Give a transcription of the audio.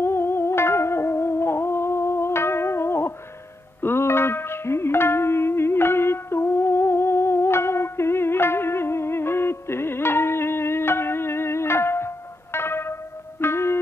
は打ち解けて。